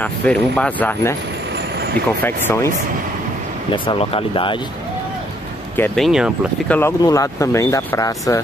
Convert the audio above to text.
A feira, um bazar, né? De confecções nessa localidade, que é bem ampla. Fica logo no lado também da Praça.